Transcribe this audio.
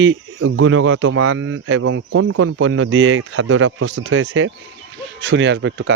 গুণগত মান এবং কোন কোন পণ্য দিয়ে খাদ্যটা প্রস্তুত হয়েছে শুনে আসবো একটু।